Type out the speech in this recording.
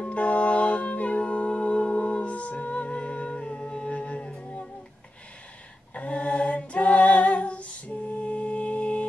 Of music, and I'll see.